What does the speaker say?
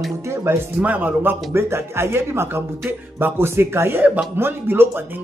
Te, bainstrument ya malonga kobeta te, ayebi makambo te, bakoseka ye, bamoni biloko ya ndenge.